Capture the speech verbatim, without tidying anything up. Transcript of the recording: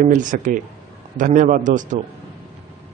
मिल सके। धन्यवाद दोस्तों।